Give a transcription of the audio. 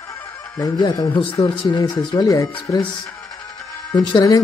L'ha inviata a uno store cinese su AliExpress, non c'era neanche.